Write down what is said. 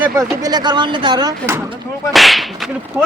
પછી પેલે કરવાનું લે તારે. મને થોડું કોઈ પેલું ખોલ.